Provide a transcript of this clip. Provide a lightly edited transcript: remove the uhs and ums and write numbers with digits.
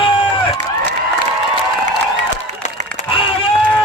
Awe!